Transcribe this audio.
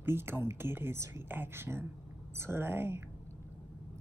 We gonna get his reaction today.